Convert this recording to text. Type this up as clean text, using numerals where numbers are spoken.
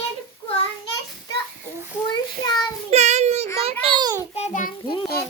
Ganesh.